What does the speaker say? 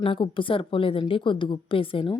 నాకు ఉప్పు సరిపోలేదండి, కొద్దిగా ఉప్పు వేసాను.